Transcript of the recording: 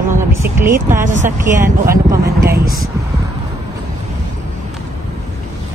Mga bisikleta, sasakyan, o ano pa man guys.